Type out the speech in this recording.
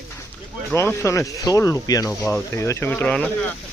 316 રૂપિયાનો ભાવ થયો છે મિત્રો આનો.